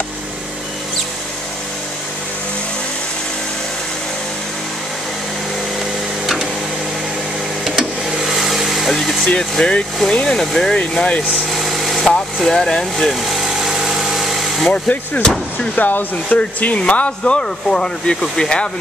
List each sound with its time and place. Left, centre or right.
6.2 s printer: centre
7.6 s vehicle: centre
9.2 s speech: centre
10.8 s speech: left
11.5 s vehicle: centre
12.4 s engine: centre
15.7 s speech: left; by 18.7 s centre